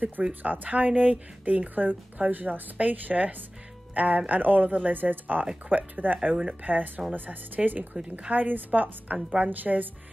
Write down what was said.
The groups are tiny, the enclosures are spacious, and all of the lizards are equipped with their own personal necessities, including hiding spots and branches.